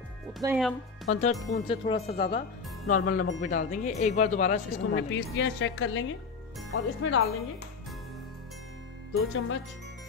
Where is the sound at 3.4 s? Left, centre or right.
Left.